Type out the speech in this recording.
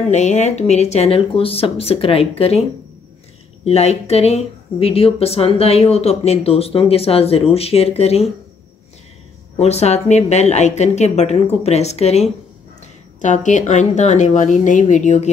नए हैं तो मेरे चैनल को सब्सक्राइब करें, लाइक करें, वीडियो पसंद आई हो तो अपने दोस्तों के साथ ज़रूर शेयर करें और साथ में बेल आइकन के बटन को प्रेस करें ताकि आइंदा आने वाली नई वीडियो की।